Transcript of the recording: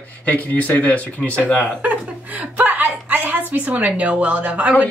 Hey, can you say this or can you say that? But it has to be someone I know well enough. I would.